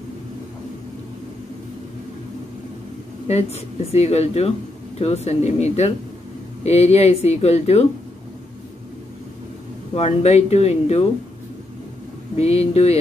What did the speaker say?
H is equal to 2 centimeter. Area is equal to 1 by 2 into B into.